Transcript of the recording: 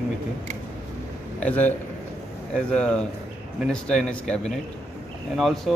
With him as a minister in his cabinet, and also.